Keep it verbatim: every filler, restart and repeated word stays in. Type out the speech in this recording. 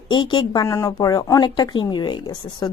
এই কেক বানানোর পরে অনেকটা ক্রিমি রয়ে গেছে। সো।